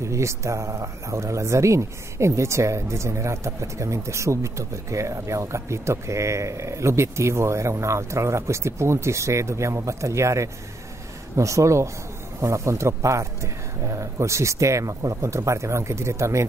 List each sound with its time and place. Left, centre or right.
0.0 s speech: right